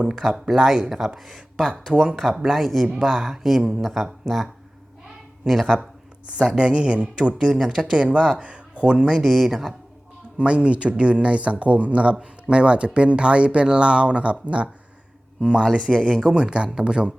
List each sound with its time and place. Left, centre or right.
0.0 s speech: centre
5.5 s speech: centre
5.8 s speech: centre
10.3 s speech: right